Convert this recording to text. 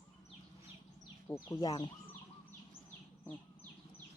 ปลูกคุอย่าง